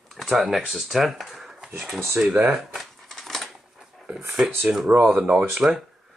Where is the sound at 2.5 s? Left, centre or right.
Centre.